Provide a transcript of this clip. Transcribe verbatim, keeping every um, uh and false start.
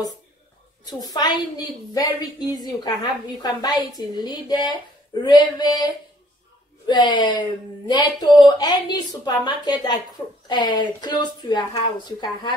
To find it very easy. You can have, you can buy it in Lidl, Rewe, um, Netto, any supermarket uh, close to your house. You can have.